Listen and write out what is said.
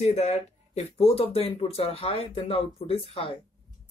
Say that if both of the inputs are high, then the output is high.